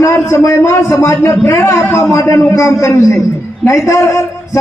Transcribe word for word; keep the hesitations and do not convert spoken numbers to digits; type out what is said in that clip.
આવનાર સમયમાં સમાજને પ્રેરણા આપવા માટેનું કામ કર્યું છે. નહીતર.